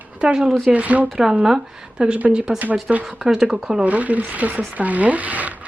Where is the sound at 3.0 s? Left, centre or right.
Centre.